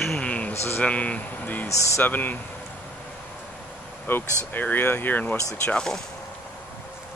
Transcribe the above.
This is in the Seven Oaks area here in Wesley Chapel.